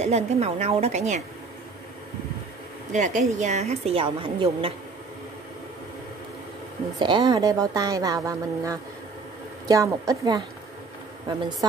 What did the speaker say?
Sẽ lên cái màu nâu đó cả nhà. Đây là cái hát xì dầu mà Hạnh dùng nè. Mình sẽ đeo bao tay vào và mình cho một ít ra và mình xoa.